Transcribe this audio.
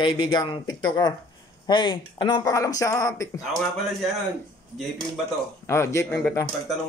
Kaibigang TikToker. Hey, ano ang pangalan mo sa Ako nga pala si ano, JP Bato. Oh, JP Bato. Pagtanong.